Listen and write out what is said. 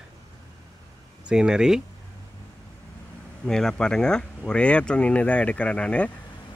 Scenery மேலே பாருங்கள், ஒரே இடத்துல நின்று தான் எடுக்கிறேன் நான்.